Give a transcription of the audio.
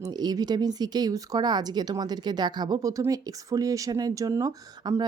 এই vitamin সিকে use করা আজকে তোমাদেরকে দেখাবো। প্রথমে এক্সফোলিয়েশনের জন্য আমরা